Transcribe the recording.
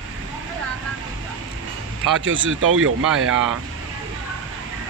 它就是都有卖啊。